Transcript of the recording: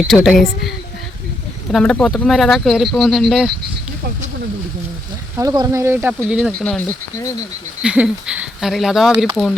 കേട്ടോ ഗൈസ്. നമ്മുടെ പോത്തപ്പന്മാർ അതാ കയറി പോകുന്നുണ്ട്. അവൾ കുറേ നേരമായിട്ട് ആ പുല്ലിൽ നിൽക്കണ കണ്ടു. അറിയില്ല, അതോ അവർ പോകുന്നുണ്ട്.